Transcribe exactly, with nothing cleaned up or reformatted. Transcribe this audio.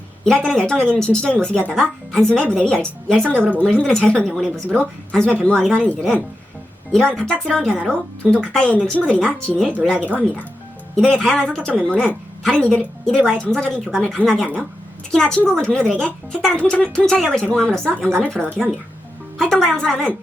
일할 때는 열정적인 진취적인 모습이었다가 단숨에 무대 위 열, 열성적으로 몸을 흔드는 자유로운 영혼의 모습으로 단숨에 변모하기도 하는 이들은 이러한 갑작스러운 변화로 종종 가까이에 있는 친구들이나 지인을 놀라게도 합니다. 이들의 다양한 성격적 면모는 다른 이들, 이들과의 정서적인 교감을 가능하게 하며 특히나 친구 혹은 동료들에게 색다른 통찰, 통찰력을 제공함으로써 영감을 불어넣기도 합니다. 활동가형 사람은.